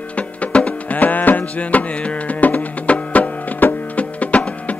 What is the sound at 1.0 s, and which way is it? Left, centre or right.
Music, left.